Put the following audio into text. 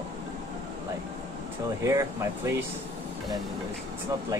Like, till here, my place, and then it's not like